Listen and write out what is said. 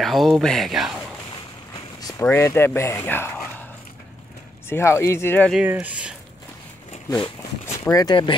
Whole bag out. Spread that bag out. See how easy that is? Look, spread that bag.